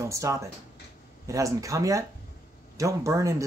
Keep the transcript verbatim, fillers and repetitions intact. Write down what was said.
Don't stop it. It hasn't come yet. Don't burn into